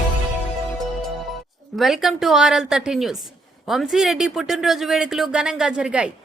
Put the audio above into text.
Welcome to RL 30 news. Vamsi Reddy పుట్టినరోజు వేడుకలు ఘనంగా జరిగాయి.